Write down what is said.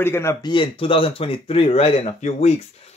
Gonna be in 2023, right? In a few weeks.